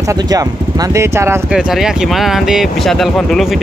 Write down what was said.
1 jam. Nanti cara kriteria gimana nanti bisa telepon dulu video.